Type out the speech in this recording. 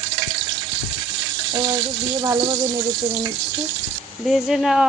এবার দিয়ে ভালোভাবে নেড়ে চেড়ে নিচ্ছি। ভেজে নেওয়া।